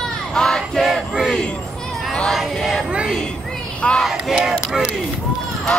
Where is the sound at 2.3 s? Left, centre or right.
Centre.